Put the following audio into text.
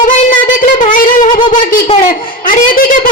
Mobile না দেখলে viral হবো বা কি করে? আর এদিকে।